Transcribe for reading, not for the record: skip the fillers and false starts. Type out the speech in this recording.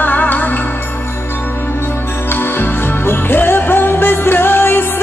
Покъпан безброй.